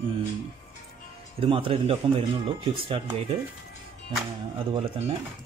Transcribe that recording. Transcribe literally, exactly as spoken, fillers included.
ഇത് മാത്രമേ ഇതിന്റെ ഒപ്പം വരുന്നുള്ളൂ. Quick start guide, അതുപോലെ തന്നെ.